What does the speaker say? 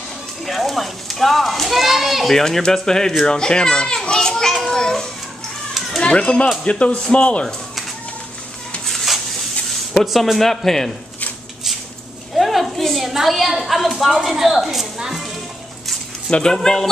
Oh my God. Be on your best behavior on camera. Rip them up. Get those smaller. Put some in that pan. Oh yeah, I'm a ball it up. No, don't ball them.